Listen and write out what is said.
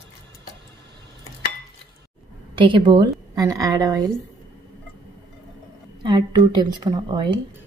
Take a bowl and add oil. Add 2 tablespoons of oil.